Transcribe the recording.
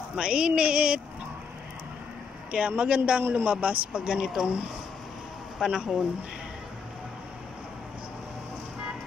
Mainit. Kaya magandang lumabas pag ganitong panahon.